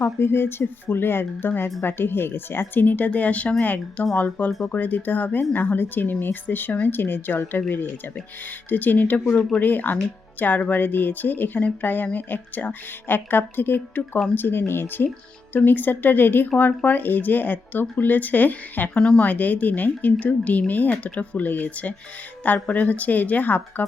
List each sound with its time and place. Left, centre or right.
0.0 s speech: left
9.3 s speech: centre
9.6 s speech: left
18.9 s speech: centre
19.2 s speech: left